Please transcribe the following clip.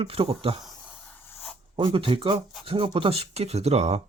필요가 없다. 이거 될까? 생각보다 쉽게 되더라.